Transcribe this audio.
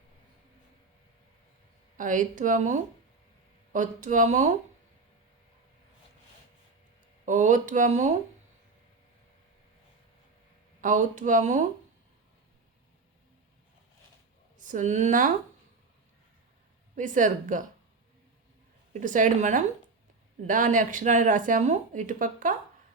ఐత్వము, ఒత్వము, ఓత్వము, ఔత్వము, సున్నా, విసర్గ. ఇటు సైడ్ మనం డా అనే అక్షరాన్ని రాసాము. ఇటుపక్క.